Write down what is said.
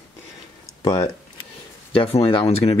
But definitely that one's going to